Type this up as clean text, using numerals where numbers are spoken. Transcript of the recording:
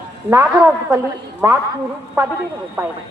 నాగరాజుపల్లి, మార్టూరు 10,000 రూపాయలు.